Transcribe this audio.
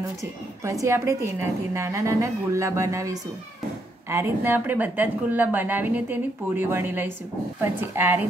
છે. પછી આપણે તેનાથી નાના નાના ગુલ્લા બનાવીશું. આ રીતના આપણે બધા જ ગુલ્લા બનાવીને તેની પૂરી વણી લઈશું. પછી આ રીત.